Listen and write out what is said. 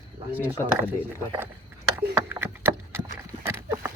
Main কথা দিয়ে।